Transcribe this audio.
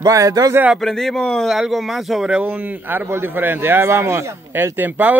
Va, entonces aprendimos algo más sobre un árbol diferente. Ya vamos, el tempao.